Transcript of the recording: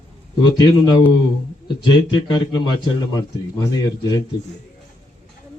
ಇವತ್ತೇನು ನಾವು ಜಯಂತಿ ಕಾರ್ಯಕ್ರಮ ಆಚರಣೆ ಮಾಡ್ತೀವಿ, ಮಹನೀಯರ ಜಯಂತಿಗೆ.